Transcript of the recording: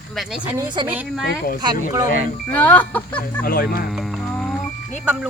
แบบนี้ อันนี้ชนิด แผ่นกลม เหรอ อร่อยมาก นี่บำรุง